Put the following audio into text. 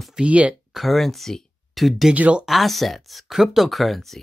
Fiat currency to digital assets, cryptocurrency.